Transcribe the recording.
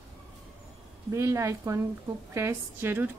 Bell icon को press जरूर।